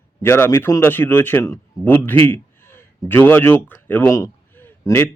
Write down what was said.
যারা মিথুন রাশি রয়েছেন, বুদ্ধি, যোগাযোগ এবং।